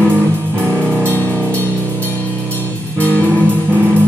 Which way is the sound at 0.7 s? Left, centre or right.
Centre.